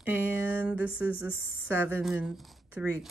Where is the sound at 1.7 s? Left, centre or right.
Centre.